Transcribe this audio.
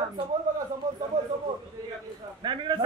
समोर बघा, समोर समोर समोर. मॅम इकडे.